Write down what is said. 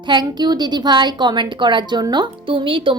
Thank you দিদিভাই comment করার জন্য। তুমি।